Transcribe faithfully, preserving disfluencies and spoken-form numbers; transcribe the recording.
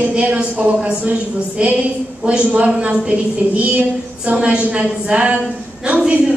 Perderam as colocações de vocês, hoje moram na periferia, são marginalizados, não vivem.